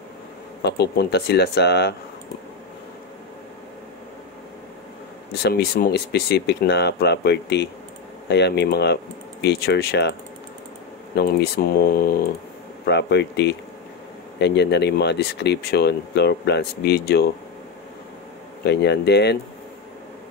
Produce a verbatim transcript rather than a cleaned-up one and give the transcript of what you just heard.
Mapupunta sila sa sa mismong specific na property. Ayan, may mga picture siya ng mismong property. Yan, yan na rin mga description, floor plans, video. Ganyan. Then,